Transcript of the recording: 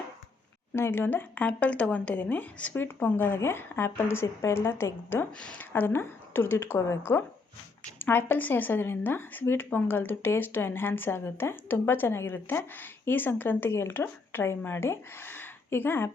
ನಾನು ಇಲ್ಲಿ ಒಂದು ಆ್ಯಪಲ್ ತೊಗೊತಿದ್ದೀನಿ. ಸ್ವೀಟ್ ಪೊಂಗಲ್ಗೆ ಆ್ಯಪಲ್ದು ಸಿಪ್ಪೆ ಎಲ್ಲ ತೆಗೆದು ಅದನ್ನು ತುರಿದಿಟ್ಕೋಬೇಕು. ಆ್ಯಪಲ್ ಸೇರಿಸೋದ್ರಿಂದ ಸ್ವೀಟ್ ಪೊಂಗಲ್ದು ಟೇಸ್ಟು ಎನ್ಹ್ಯಾನ್ಸ್ ಆಗುತ್ತೆ, ತುಂಬ ಚೆನ್ನಾಗಿರುತ್ತೆ. ಈ ಸಂಕ್ರಾಂತಿಗೆ ಎಲ್ಲರೂ ಟ್ರೈ ಮಾಡಿ. ಈಗ.